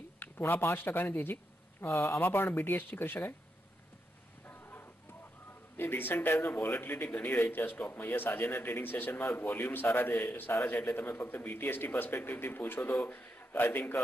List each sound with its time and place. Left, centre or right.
0.2 s speech: left
4.5 s music: left
5.8 s speech: left